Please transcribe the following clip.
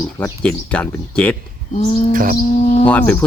วัดเจนจันทร์เป็นเจ็ด ครับ เพราะว่าเป็นผู้